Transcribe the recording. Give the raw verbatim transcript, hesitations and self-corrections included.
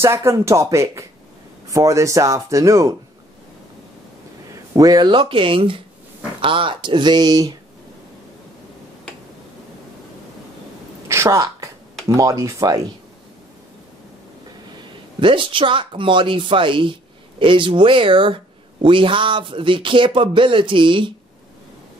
Second topic for this afternoon. We're looking at the track modify. This track modify is where we have the capability.